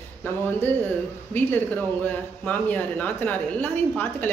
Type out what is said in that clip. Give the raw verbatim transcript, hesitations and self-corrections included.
நம்ம வந்து வீட்டில் இருக்கிறவங்க மாமியார் நாத்தனார் எல்லாரையும் பார்த்து கல்யாணம்.